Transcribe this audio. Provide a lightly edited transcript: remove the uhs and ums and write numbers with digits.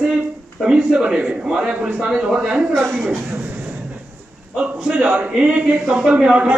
तमीज से बने हुए हैं। हमारे यहाँ गुलिस्तान जौहर जाए ना कराची में, और घुसे जा रहे, एक एक कंबल में 8-8।